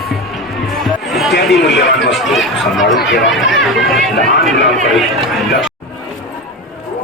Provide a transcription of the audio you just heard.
इत्यादी मूल्यवान वस्तू सांभाळून ठेवा. लहान मुलांकडे लक्ष.